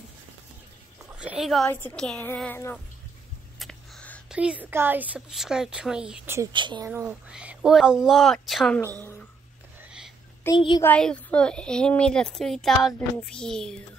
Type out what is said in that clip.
Hey guys again. Please guys subscribe to my YouTube channel. With a lot coming. Thank you guys for hitting me the 3,000 views.